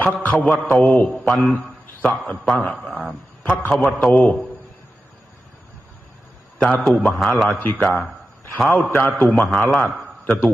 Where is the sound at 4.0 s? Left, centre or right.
Centre.